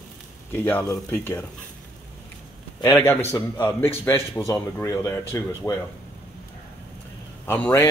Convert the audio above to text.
Give y'all a little peek at them. And I got me some mixed vegetables on the grill there too as well. I'm ran.